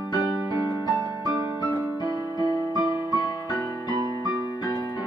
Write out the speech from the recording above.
(no speech)